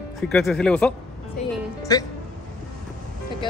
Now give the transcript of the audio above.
¿Sí crees que sí le gustó? Sí. Sí. Se quedó.